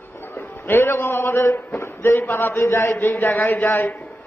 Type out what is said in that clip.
এইরকম আমাদের যেই পাড়াতে যাই, যেই জায়গায় যাই,